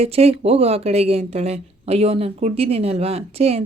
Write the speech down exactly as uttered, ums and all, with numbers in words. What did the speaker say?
ಛೇ ಹೋಗು ಆ ಕಡೆಗೆ ಅಂತಾಳೆ. ಅಯ್ಯೋ ನಾನು ಕುಡ್ದಿದ್ದೀನಲ್ವಾ ಛೇ.